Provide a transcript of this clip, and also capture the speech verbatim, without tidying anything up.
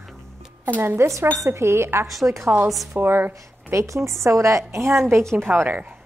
And then this recipe actually calls for baking soda and baking powder.